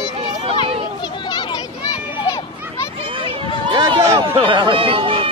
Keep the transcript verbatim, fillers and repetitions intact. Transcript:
Yeah, go!